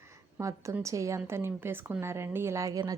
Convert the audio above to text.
మొత్తం చెయ్యి అంతా నింపేసుకున్నారండి. ఇలాగే.